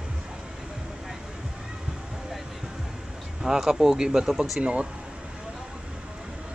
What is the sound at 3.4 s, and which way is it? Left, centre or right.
Speech, centre.